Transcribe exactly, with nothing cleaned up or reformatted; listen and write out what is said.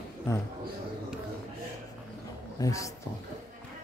Ah. Esto.